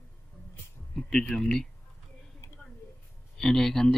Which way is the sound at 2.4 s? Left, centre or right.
Left.